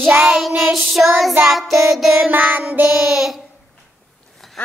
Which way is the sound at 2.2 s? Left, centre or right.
Right.